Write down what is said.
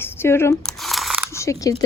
İstiyorum. Şu şekilde.